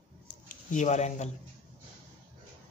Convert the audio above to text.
ये वाला एंगल।